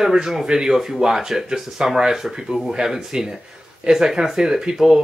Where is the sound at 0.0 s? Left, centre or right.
Centre.